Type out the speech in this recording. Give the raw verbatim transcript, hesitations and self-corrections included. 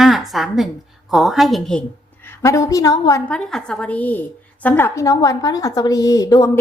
ห้า สาม หนึ่ง ขอให้เฮงๆ มาดูพี่น้องวันพฤหัสบดีสำหรับพี่น้องวันพฤหัสบดีดวง